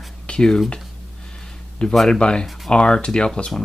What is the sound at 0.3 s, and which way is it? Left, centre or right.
Whispering, left.